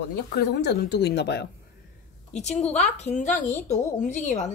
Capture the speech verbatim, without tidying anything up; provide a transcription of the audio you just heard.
거든요. 그래서 혼자 눈 뜨고 있나 봐요. 이 친구가 굉장히 또 움직임이 많은.